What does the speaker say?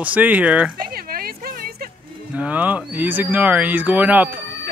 We'll see here. He's coming, he's coming. No, he's ignoring. He's going up.